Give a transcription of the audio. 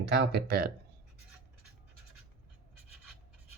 1988